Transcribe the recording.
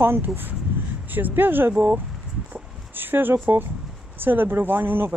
Fantów się zbierze, bo świeżo po celebrowaniu nowego.